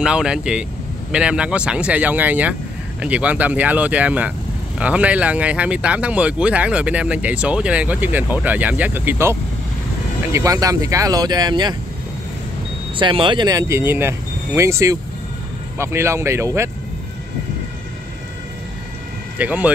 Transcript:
Nâu nè anh chị. Bên em đang có sẵn xe giao ngay nhé. Anh chị quan tâm thì alo cho em ạ. Hôm nay là ngày 28 tháng 10 cuối tháng rồi, bên em đang chạy số cho nên có chương trình hỗ trợ giảm giá cực kỳ tốt. Anh chị quan tâm thì cá alo cho em nhé. Xe mới cho nên anh chị nhìn nè, nguyên siêu, bọc ni lông đầy đủ hết. Chỉ có 10.